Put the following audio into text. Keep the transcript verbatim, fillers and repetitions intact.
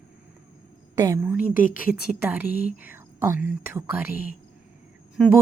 তেমনই দেখেছি তারে অন্ধকারে।